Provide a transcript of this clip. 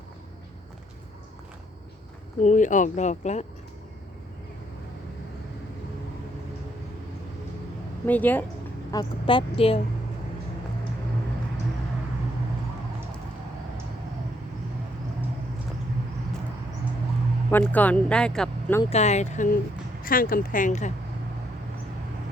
อุ้ย ออกดอกละ ไม่เยอะ เอาแป๊บเดียว วันก่อนได้กับน้องกายทางข้างกำแพงค่ะ